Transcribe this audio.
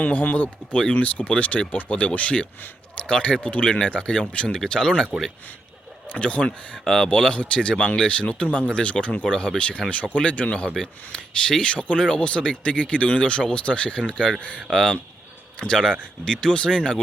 মোহাম্মদ ইউনূসকে উপদেষ্টা পদে বসিয়ে কাঠের পুতুলের ন্যায় তাকে যেমন পিছন দিকে চালনা করে, যখন বলা হচ্ছে যে বাংলাদেশে নতুন বাংলাদেশ গঠন করা হবে, সেখানে সকলের জন্য হবে, সেই সকলের অবস্থা দেখতে গিয়ে কি দৈন্যদশা অবস্থা সেখানকার যারা দ্বিতীয় শ্রেণীর নাগরিক।